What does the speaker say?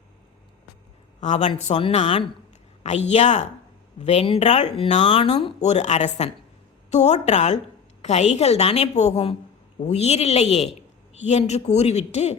அவன் சொன்னான், ஐயா, வென்றால் நானும் ஒரு அரசன், தோற்றால் கைகள் தானே போகும், உயிரில்லையே என்று கூறிவிட்டு.